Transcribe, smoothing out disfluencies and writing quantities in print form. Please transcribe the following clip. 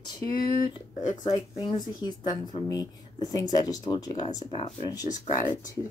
It's like things that he's done for me, the things I just told you guys about. And it's just gratitude.